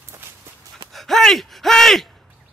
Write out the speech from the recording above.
Hey! Hey!